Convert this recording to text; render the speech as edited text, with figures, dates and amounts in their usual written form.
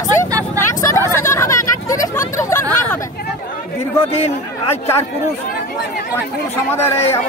100-150 জন হবে, 30-35 জন ঘর হবে। দীর্ঘদিন আজ 4 পুরুষ 5 পুরুষ আমাদের এই।